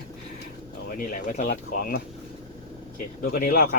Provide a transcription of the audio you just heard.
เอาไว้นี่แหละไว้สลัดของเนาะ โอเคดูกันอีกรอบครับ